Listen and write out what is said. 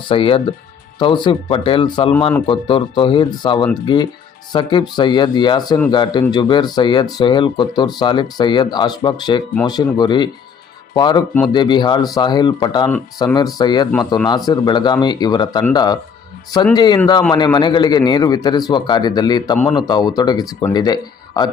ಸೈಯದ್, ತೌಸಿಫ್ ಪಟೇಲ್, ಸಲ್ಮಾನ್ ಕೊತ್ತೂರ್, ತೊಹೀದ್ ಸಾವಂತ್ಗಿ, ಸಕೀಬ್ ಸೈಯದ್, ಯಾಸಿನ್ ಘಾಟಿನ್, ಜುಬೇರ್ ಸೈಯದ್, ಸೊಹೇಲ್ ಕೊತ್ತೂರ್, ಸಾಲಿಕ್ ಸೈಯದ್, ಅಶ್ಫಾಕ್ ಶೇಖ್, ಮೋಶಿನ್ ಗುರಿ, ಫಾರೂಕ್ ಮುದ್ದೇಬಿಹಾಳ್, ಸಾಹಿಲ್ ಪಠಾಣ್, ಸಮೀರ್ ಸೈಯದ್ ಮತ್ತು ನಾಸಿರ್ ಬೆಳಗಾವಿ ಇವರ ತಂಡ ಸಂಜೆಯಿಂದ ಮನೆ ಮನೆಗಳಿಗೆ ನೀರು ವಿತರಿಸುವ ಕಾರ್ಯದಲ್ಲಿ ತಮ್ಮನ್ನು ತಾವು ತೊಡಗಿಸಿಕೊಂಡಿದೆ.